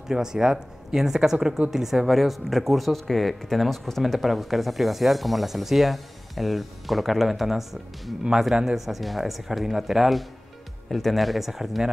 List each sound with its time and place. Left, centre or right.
0.1 s speech: centre